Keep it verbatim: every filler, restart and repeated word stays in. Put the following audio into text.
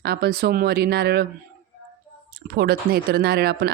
आपण सोमवारी नारळ फोडत नाही, तर नारळ आपण.